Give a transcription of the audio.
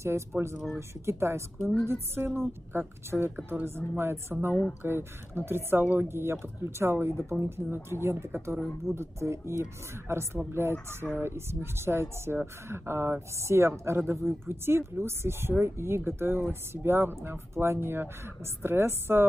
Я использовала еще китайскую медицину. Как человек, который занимается наукой, нутрициологией, я подключала и дополнительные нутриенты, которые будут и расслаблять, и смягчать все родовые пути. Плюс еще и готовила себя в плане стресса.